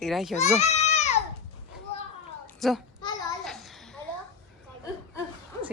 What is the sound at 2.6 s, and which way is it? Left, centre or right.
Speech, centre.